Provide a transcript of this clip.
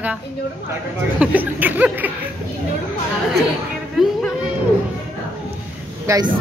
Guys.